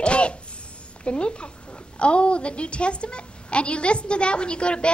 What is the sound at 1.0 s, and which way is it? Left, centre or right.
A woman's voice, left.